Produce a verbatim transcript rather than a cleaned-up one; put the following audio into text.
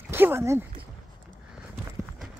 Come on then.